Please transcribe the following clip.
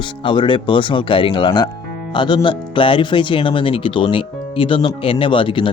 അവരുടെ പേഴ്സണൽ കാര്യങ്ങളാണ്. അതൊന്ന് ക്ലാരിഫൈ ചെയ്യണമെന്ന് എനിക്ക് തോന്നി. ഇതൊന്നും എന്നെ ബാധിക്കുന്ന.